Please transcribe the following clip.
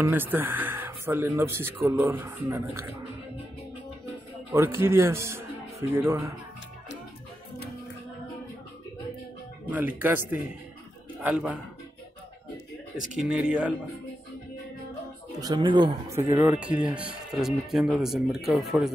Con esta Phalaenopsis color naranja. Orquídeas Figueroa, Alicaste alba, Esquineria alba. Pues amigo Figueroa Orquídeas, transmitiendo desde el Mercado Flores.